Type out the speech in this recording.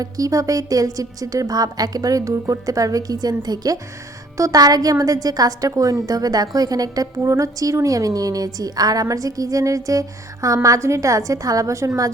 কীভাবে এই তেল চিটচিটের ভাব একেবারে দূর করতে পারবে কিচেন থেকে। তো তার আগে আমাদের যে কাজটা করে নিতে হবে, দেখো এখানে একটা পুরনো চিরুনি আমি নিয়ে নিয়েছি। আর আমার যে কিচেনের যে মাজনিটা আছে, থালা বাসন।